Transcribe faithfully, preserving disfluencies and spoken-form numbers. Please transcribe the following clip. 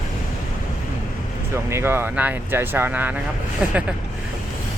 ช่วงนี้ก็น่าเห็นใจชาวนานะครับ